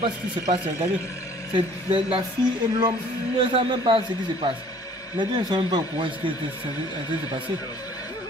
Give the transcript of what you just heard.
Pas ce qui se passe, regardez. C'est la fille et l'homme ne savent même pas ce qui se passe. Les deux ne sont même pas au courant de ce qui est en train de se passer.